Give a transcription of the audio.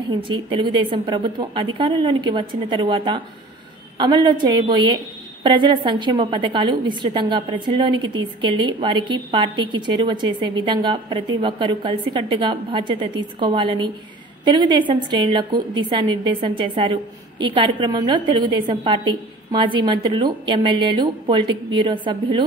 తెలుగుదేశం ప్రభుత్వం అధికారంలోనికి వచ్చిన తరువాత అమల్లో చేయబోయే ప్రజల సంక్షేమ పథకాలు విస్తృతంగా ప్రజల్లోనికి తీసుకెళ్లి వారికి పార్టీకి చేరువ చేసే విధంగా ప్రతి ఒక్కరూ కలిసికట్టుగా బాధ్యత తీసుకోవాలని తెలుగుదేశం శ్రేణులకు దిశానిర్దేశం చేశారు. ఈ కార్యక్రమంలో తెలుగుదేశం పార్టీ మాజీ మంత్రులు, ఎమ్మెల్యేలు, పొలిటిక్ బ్యూరో సభ్యులు.